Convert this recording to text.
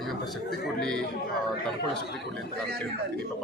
ಅಂತ ಶಕ್ತಿ ಕೊಡಲಿ, ತಡ್ಕೊಳ್ಳೋ ಶಕ್ತಿ ಕೊಡಲಿ ಅಂತ ನಾನು ಕೇಳ್ಕೊತೀನಿ ಪಾಪ.